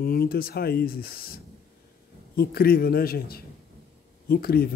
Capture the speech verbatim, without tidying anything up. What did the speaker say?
Muitas raízes. Incrível, né, gente? Incrível.